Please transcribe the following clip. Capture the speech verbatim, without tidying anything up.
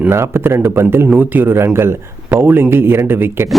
நாற்பத்தி ரெண்டு பந்தில் நூற்றி ஒரு ரன்கள், பவுலிங்கில் இரண்டு விக்கெட்.